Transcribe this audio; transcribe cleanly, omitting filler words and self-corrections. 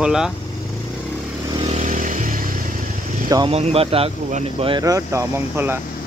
खोला ढमङबाट आएको भन्ने भएर ढमङ खोला।